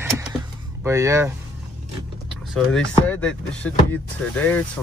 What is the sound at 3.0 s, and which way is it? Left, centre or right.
Speech, centre.